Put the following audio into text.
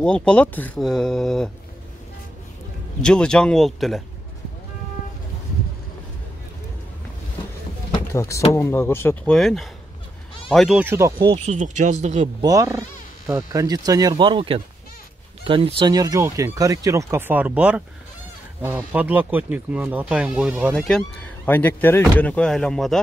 Болуп калат, жылы жаңы болуп деле. Так, салонда көрсөтүп коеюн. Айдоочуда коопсуздук жаздыгы бар. Так, кондиционер бар бекен? Кондиционер жок экен. Корректировка фар бар. Подлокотник мындай атайын коюлган экен. Айнектери жөнөкөй айланмада.